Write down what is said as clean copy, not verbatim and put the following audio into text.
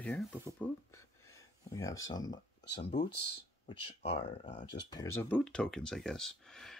Here, boop, boop, boop. We have some boots, which are just pairs of boot tokens, I guess.